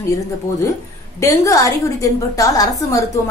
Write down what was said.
இருந்தபோது டெங்கு அறிகுறி தென்பட்டால் அரசு மருத்துவமனை.